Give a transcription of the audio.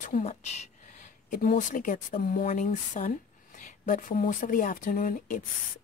too much. It mostly gets the morning sun, but for most of the afternoon, it's